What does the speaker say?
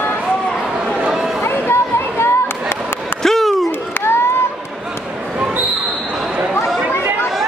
There you go, there you go. 2.